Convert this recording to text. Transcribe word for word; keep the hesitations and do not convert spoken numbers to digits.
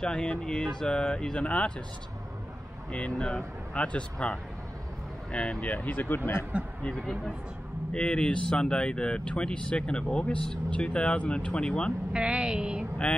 Shahin is uh, is an artist in uh, Artist Park, and yeah, he's a good man. He's a good man. It is Sunday, the twenty-second of August, two thousand twenty-one. Hooray!